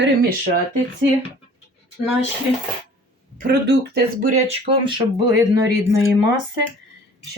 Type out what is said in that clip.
Перемішати ці наші продукти з бурячком, щоб були однорідної маси.